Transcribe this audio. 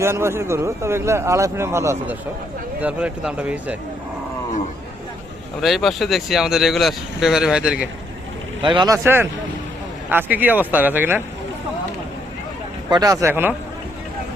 জোয়ান বয়সের গরু, তবে এগুলো আড়াই ফ্রেম ভালো আছে দর্শক, যার ফলে একটু দামটা বেশি চাই। আমরা এই পাশে দেখছি আমাদের রেগুলার ব্যাপারী ভাইদেরকে। ভাই ভালো আছেন? আজকে কি অবস্থা বেচা কিনা? কয়টা আছে এখনো?